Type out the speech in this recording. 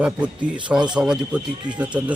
সহ সভাধিপতি কৃষ্ণচন্দ্র।